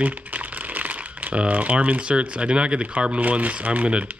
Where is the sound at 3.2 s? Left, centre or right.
Right.